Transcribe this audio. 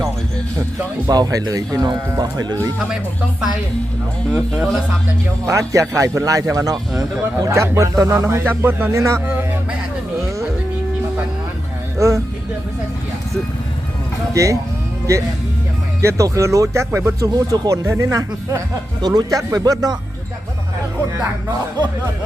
ผู้เบาไผ่เลยพี่น้องผู้เบาไผ่เลย ทำไมผมต้องไป โทรศัพท์อย่างเดียวพอ ป้าเจียไข่เพิ่นไล่ใช่ไหมเนาะฮู้จักเบิดตอนนั้นฮู้จักเบิดตอนนี้นะ ไม่อาจจะมีคลิปกัน เออ คลิปเดือนพฤศจิกา ซื้อเจ๊เจ๊ เชียงใหม่ เจ๊โตคือรู้จักไปเบิดสุฮูสุคนแท่นี้นะตัวรู้จักไปเบิดเนาะ คนดังเนาะ